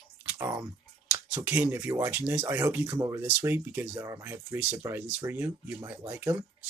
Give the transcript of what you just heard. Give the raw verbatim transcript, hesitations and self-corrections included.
Um, so Caden, if you're watching this, I hope you come over this week because um, I have three surprises for you. You might like them.